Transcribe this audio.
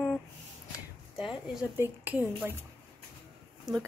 That is a big coon. Like, look.